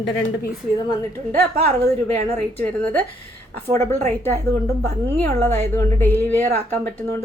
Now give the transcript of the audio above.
രണ്ട് പീസ് വീതം വന്നിട്ടുണ്ട്. അപ്പോൾ 60 രൂപയാണ് റേറ്റ് വരുന്നത്. അഫോർഡബിൾ റേറ്റ് ആയതുകൊണ്ടും ഭംഗിയുള്ളതായതുകൊണ്ട് ഡെയിലി വെയർ ആക്കാൻ പറ്റുന്നതുകൊണ്ട്.